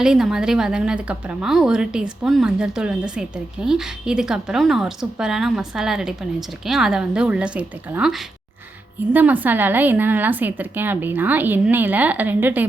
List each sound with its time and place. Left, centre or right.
0.0 s a woman's voice: centre